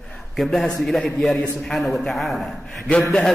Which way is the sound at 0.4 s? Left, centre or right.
Centre.